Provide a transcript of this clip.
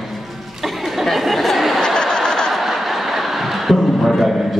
Boom, right back into